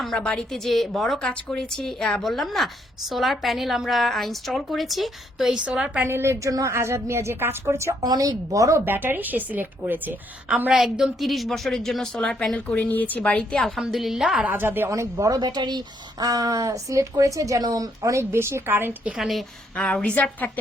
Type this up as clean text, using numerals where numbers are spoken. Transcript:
আমরা বাড়িতে যে বড় কাজ করেছি, বললাম না সোলার প্যানেল আমরা ইনস্টল করেছি। তো এই সোলার প্যানেলের জন্য আজাদ মিয়া যে কাজ করেছে, অনেক বড় ব্যাটারি সে সিলেক্ট করেছে। আমরা একদম 30 বছরের জন্য সোলার প্যানেল করে নিয়েছি বাড়িতে, আলহামদুলিল্লাহ। আর আজাদে অনেক বড় ব্যাটারি সিলেক্ট করেছে যেন অনেক বেশি কারেন্ট এখানে রিজার্ভ থাকতে।